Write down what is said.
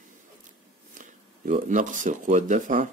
نقص القوة الدافعة.